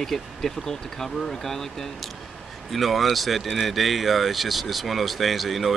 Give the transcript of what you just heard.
Make it difficult to cover a guy like that? You know, honestly, at the end of the day, it's one of those things that, you know,